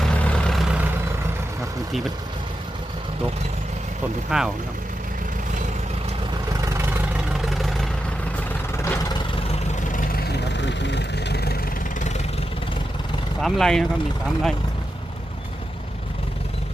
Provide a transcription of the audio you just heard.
ครับพื้นที่เป็น ตก ต้นทุกข้าวนะครับ นี่ครับพื้นที่3 ไร่นะครับนี่3 ไร่